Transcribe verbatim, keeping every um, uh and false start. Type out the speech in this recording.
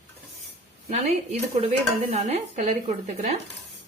நான் இது கூடவே வந்து நான் கிளறி கொடுத்துக்கிறேன்.